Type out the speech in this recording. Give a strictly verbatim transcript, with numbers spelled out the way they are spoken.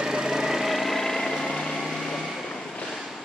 (no speech)